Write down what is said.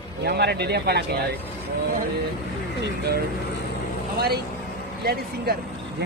ये हमारे डेडियापाड़ा के हैं। हमारी लेडी सिंगर।